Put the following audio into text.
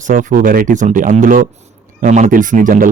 Of varieties ఉంటాయి. అందులో మనకు తెలిసింది జనరల్.